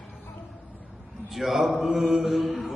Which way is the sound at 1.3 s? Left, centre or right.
Centre.